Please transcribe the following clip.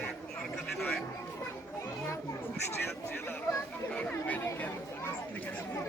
কুমারখালী নয়, কুষ্টিয়া জেলার আপনার মেডিকেল কলেজ থেকে শুরু।